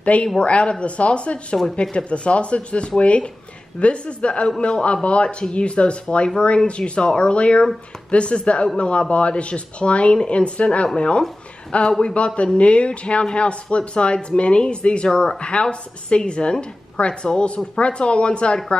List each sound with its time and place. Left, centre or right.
0.0 s a woman's voice: left
15.0 s speech: centre
15.4 s speech: left